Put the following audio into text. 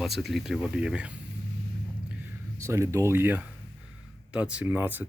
20 літрів в об'ємі. Солідол є. ТАД 17.